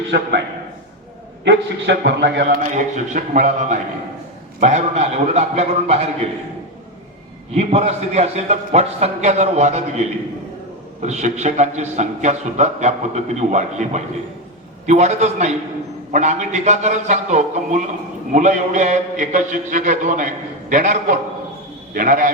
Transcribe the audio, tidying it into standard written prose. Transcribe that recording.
शिक्षक नाही, एक शिक्षक भरला गेला नाही, एक शिक्षक मिळाला नाही, बाहेरून आले, उलट आपल्याकडून बाहेर गेले. ही परिस्थिती असेल तर पटसंख्या जर वाढत गेली तर शिक्षकांची संख्या सुद्धा त्या पद्धतीने वाढली पाहिजे. ती वाढतच नाही. पण आम्ही टीका करायला सांगतो की मुलं एवढी आहेत, एकच शिक्षक आहे, दोन आहे, देणार कोण? देणारे.